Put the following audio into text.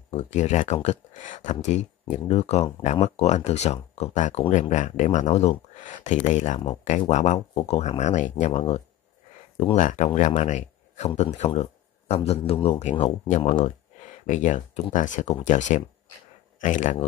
Người kia ra công kích. Thậm chí những đứa con đã mất của anh Tư Sòn, cô ta cũng đem ra để mà nói luôn. Thì đây là một cái quả báo của cô Hà Mã này nha mọi người. Đúng là trong drama này không tin không được, tâm linh luôn luôn hiện hữu nha mọi người. Bây giờ chúng ta sẽ cùng chờ xem ai là người.